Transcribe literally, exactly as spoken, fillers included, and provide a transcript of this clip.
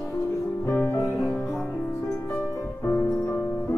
(no speech)